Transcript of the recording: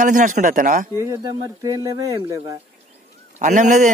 నుంచి నడుచుకుంటా వస్తానా? ఏం చేద్దాం మరి, ట్రైన్ లేవా ఏం లేవా, అన్నం లేదు.